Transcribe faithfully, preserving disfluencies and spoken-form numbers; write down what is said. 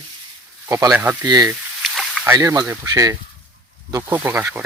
কপালে হাত দিয়ে আইলের মাঝে বসে দুঃখ প্রকাশ করে।